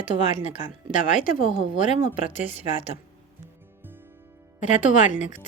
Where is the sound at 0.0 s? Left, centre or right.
Left.